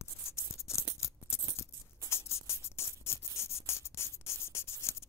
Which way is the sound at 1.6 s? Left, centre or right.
Left.